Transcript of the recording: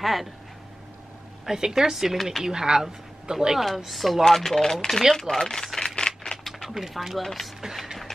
Head. I think they're assuming that you have the like salon bowl. Do we have gloves? Oh, we can find gloves.